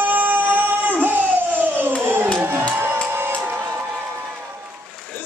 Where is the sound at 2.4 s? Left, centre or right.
Right.